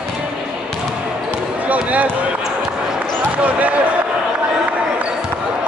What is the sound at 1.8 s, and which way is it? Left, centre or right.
Speech, right.